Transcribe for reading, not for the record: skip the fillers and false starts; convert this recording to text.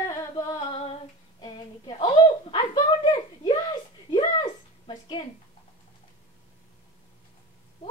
And you can't. Oh, I found it! Yes! Yes! My skin.